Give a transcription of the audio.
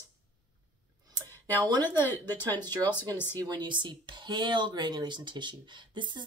Now, one of the times that you're also going to see when you see pale granulation tissue, this is